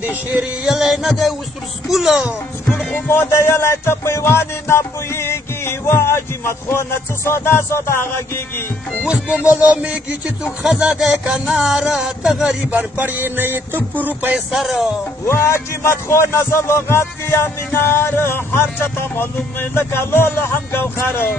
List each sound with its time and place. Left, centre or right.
0.0 s speech: right
0.7 s music: centre
3.1 s music: left
9.0 s music: centre
12.4 s speech: right
14.5 s music: centre
15.2 s music: left